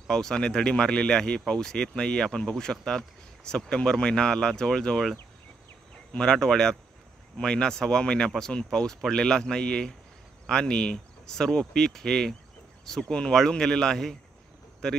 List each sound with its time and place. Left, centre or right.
0.1 s speech: centre
6.1 s speech: centre